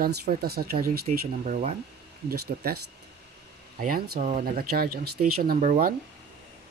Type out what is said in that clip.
Transfer ta sa charging station number 1 just to test. Ayan, so naga-charge ang station number 1.